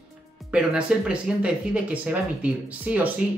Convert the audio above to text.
Pero aún así el presidente decide que se va a emitir sí o sí.